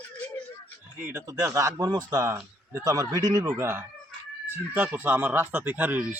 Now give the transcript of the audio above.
এটা তো দেখ আকবর মস্তান, এটা তো আমার বেডি নিব গা। চিন্তা করছো, আমার রাস্তাতে খারি।